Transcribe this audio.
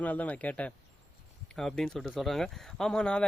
அதனால தான் நான் கேட்டேன் அப்படின்னு சொல்லிட்டு சொல்கிறாங்க. ஆமாம், நான்.